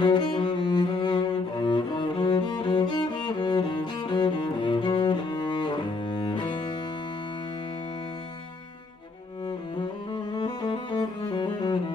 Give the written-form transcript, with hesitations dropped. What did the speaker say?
(no speech)